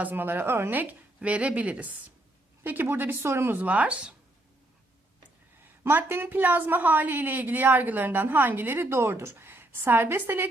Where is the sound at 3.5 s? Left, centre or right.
Right.